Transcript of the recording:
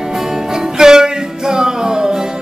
Deita.